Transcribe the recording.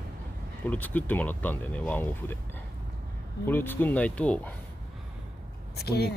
これ作ってもらったんだよね、ワンオフで。これを作んないと、ここに。